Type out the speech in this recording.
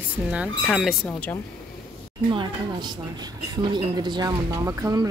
Pembesini alacağım. Şimdi arkadaşlar şunu bir indireceğim buradan. Bakalım.